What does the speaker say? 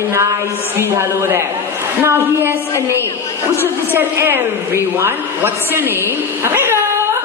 Nice, sweet hello there. Now he has a name. We should tell everyone, what's your name? Hello.